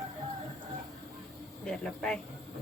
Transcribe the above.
เดือดแล้วไป